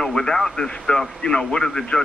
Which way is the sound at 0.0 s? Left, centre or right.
Centre.